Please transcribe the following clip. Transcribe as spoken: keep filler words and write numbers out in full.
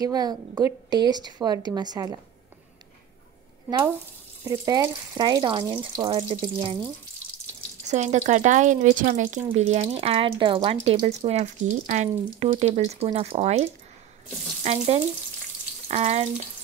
Give a good taste for the masala. Now prepare fried onions for the biryani. So in the kadai in which you are making biryani, add uh, one tablespoon of ghee and two tablespoons of oil, and then add